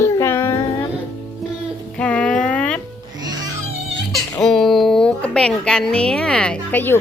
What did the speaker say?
ครับ ครับ โอ้ก็แบ่งกันเนี่ยก็อยู่